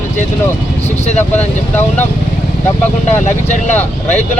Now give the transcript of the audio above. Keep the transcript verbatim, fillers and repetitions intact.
చేతిలో శిక్ష తప్పదని చెప్తా ఉన్నాం. తప్పకుండా లగచర్ల రైతుల.